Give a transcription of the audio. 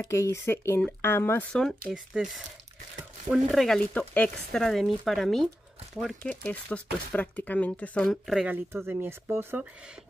Que hice en Amazon. Este es un regalito extra de mí para mí, porque estos pues prácticamente son regalitos de mi esposo.